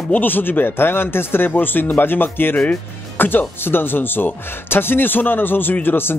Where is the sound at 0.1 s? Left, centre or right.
Left.